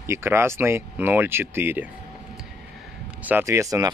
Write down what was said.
и красный 0,4. Соответственно, в